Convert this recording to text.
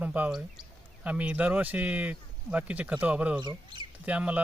पाहावे. आम्ही दरवर्षी बाकीचे खतं वापरत होतो, तर ते आम्हाला.